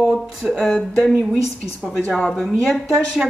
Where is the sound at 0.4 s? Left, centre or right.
Centre.